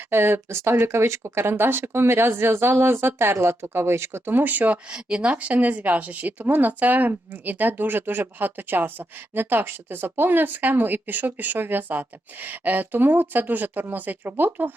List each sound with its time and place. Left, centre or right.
0.1 s speech: right
4.9 s speech: centre; by 14.7 s right